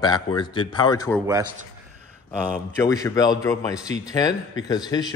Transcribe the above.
Backwards, did Power Tour West. Joey Chevelle drove my C10 because his